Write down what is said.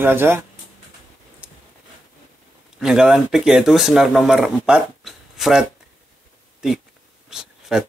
Saja yang kalian pick yaitu senar nomor 4 fret